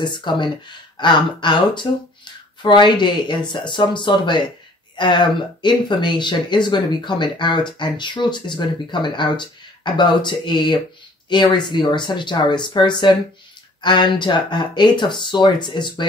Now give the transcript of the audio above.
Is coming out. Friday is some sort of a information is going to be coming out, and truth is going to be coming out about a Aries, Leo, or Sagittarius person. And Eight of Swords is when